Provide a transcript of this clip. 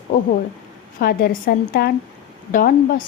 Ohol, Father Santan, Don.